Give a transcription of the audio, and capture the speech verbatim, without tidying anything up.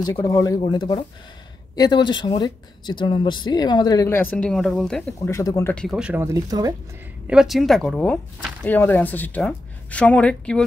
যে কটা ভালো লাগে করে নিতে পারো। এতে বলছে সমরেখ চিত্র নম্বর সি, এবং আমাদের এগুলো অ্যাসেন্ডিং অর্ডার বলতে কোনটার সাথে কোনটা ঠিক হবে সেটা আমাদের লিখতে হবে। এবার চিন্তা করো, এই আমাদের অ্যান্সার শিটটা সমরেখ কী বলছে।